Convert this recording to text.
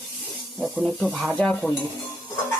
এখন একটু ভাজা করি।